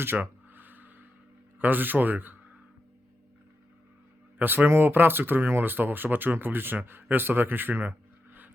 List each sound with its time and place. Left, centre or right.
0.0 s a sound: right
1.5 s speech: right
4.4 s speech: right